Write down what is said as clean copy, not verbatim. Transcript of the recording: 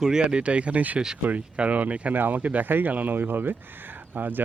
করি আর এটা এখানেই শেষ করি, কারণ এখানে আমাকে দেখাই গেল না ওইভাবে।